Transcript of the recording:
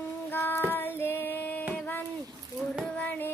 தேவன் ஒருவனே.